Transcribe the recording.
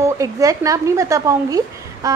Exact नाप नहीं बता पाऊँगी।